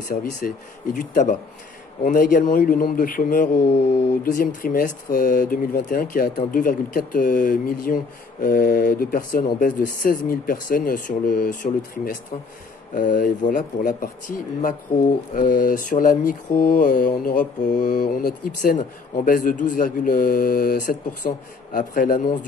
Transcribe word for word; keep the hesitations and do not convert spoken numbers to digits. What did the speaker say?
Services et, et du tabac. On a également eu le nombre de chômeurs au deuxième trimestre deux mille vingt et un qui a atteint deux virgule quatre millions de personnes, en baisse de seize mille personnes sur le, sur le trimestre. Euh, et voilà pour la partie macro. Euh, sur la micro, euh, en Europe, euh, on note Ipsen en baisse de douze virgule sept pour cent après l'annonce du